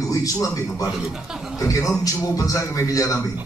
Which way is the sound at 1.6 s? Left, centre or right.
Left.